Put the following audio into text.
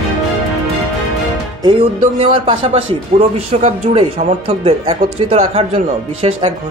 এই উদ্যোগ নেওয়ার পাশাপাশি পুরো বিশ্বকাপ জুড়েই সমর্থকদের একত্রিত রাখার জন্য বিশেষ এক